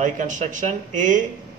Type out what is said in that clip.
By construction A.